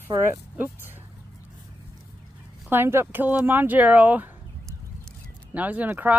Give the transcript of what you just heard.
For it. Oops. Climbed up Kilimanjaro. Now he's going to cross.